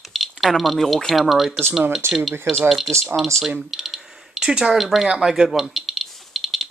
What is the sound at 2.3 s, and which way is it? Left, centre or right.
Speech, right.